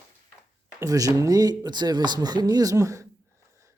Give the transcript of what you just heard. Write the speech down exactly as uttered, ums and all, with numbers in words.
Вижимний, оцей весь механізм.